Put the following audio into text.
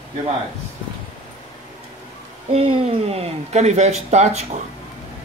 O que mais? Um canivete tático.